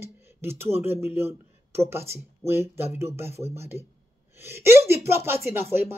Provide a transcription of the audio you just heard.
The 200 million property wey Davido buy for Imade. If the property na for Imade.